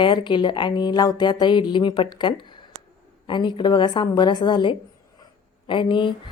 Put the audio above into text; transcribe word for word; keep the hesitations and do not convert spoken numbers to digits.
तयार केलं आणि लावते आता इडली मी पटकन. आणि इकडं बघा सांबर असं झालं आहे आणि.